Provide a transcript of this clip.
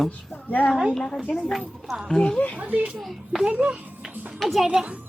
Jai, lakad ka na dyan. Jere. Jere.